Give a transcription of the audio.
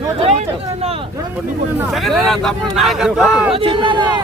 జగన్ తమ్ముడు నాయకత్వం.